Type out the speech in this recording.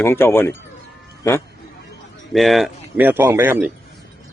ของเจ้าบ่นี่ นะ แม่ท้องไปครับนี่